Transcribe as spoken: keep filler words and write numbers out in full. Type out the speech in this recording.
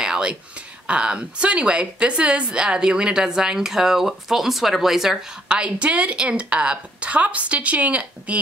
Alley. Um, so anyway, this is uh, the Alina Design Co. Fulton Sweater Blazer. I did end up top stitching the